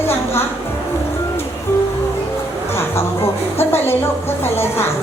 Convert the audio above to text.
ยังคะ ค่ะของครูขึ้นไปเลยลูกขึ้นไปเลยค่ะ